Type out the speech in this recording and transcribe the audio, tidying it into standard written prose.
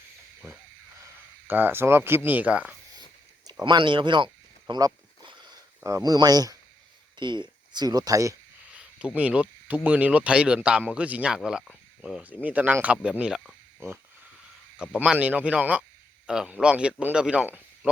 ก็สำหรับคลิปนี้ก็ ประมาณนี้เนาะพี่น้องสำหรับ มือใหม่ ที่ซื้อรถไถ ทุกมื้อนี้รถไถเดินตามมันคือสิยากแล้วล่ะสิมีแต่นั่งขับแบบนี้ล่ะ ก็ประมาณนี้เนาะพี่น้องเนาะ ลองเฮ็ดเบิ่งเด้อพี่น้อง